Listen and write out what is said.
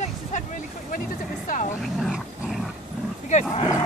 Shakes his head really quick when he does it himself. He goes.